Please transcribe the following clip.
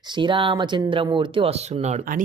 శ్రీరామచంద్రమూర్తి వస్తున్నాడు అని.